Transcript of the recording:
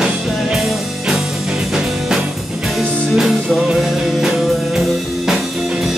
Stand. Faces already red.